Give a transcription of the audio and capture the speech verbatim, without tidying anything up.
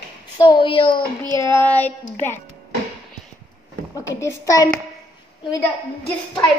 So we'll be right back. Okay, this time, without this time.